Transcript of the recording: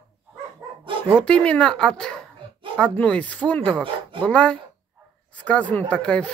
Вот именно от одной из фондовок была сказана такая